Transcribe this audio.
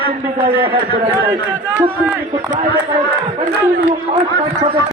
সত্যি কিন্তু প্রায় কন্টিনিউ 5 5 6।